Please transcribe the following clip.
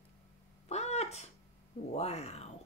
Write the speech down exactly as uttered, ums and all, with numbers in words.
What? Wow.